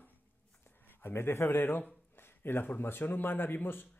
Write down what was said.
Al mes de febrero, en la formación humana vimos